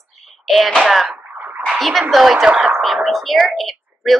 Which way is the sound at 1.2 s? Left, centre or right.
Right.